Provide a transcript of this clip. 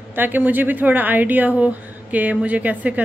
ताकि मुझे भी थोड़ा आइडिया हो कि मुझे कैसे।